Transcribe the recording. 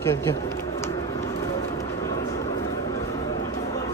Gel gel.